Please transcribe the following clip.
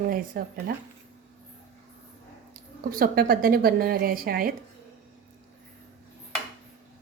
घ्यायचं आपल्याला. खूप सोप्या पद्धतीने बनणारे असे आहेत.